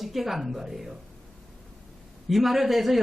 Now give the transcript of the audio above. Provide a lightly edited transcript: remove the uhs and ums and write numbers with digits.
쉽게 가는 거예요. 이 말에 대해서.